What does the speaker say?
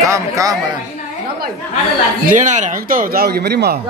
काम काम है। लेना रहे हम तो जाओगी मेरी माँ।